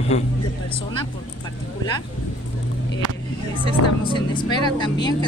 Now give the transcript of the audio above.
De persona por particular. Ese estamos en espera también que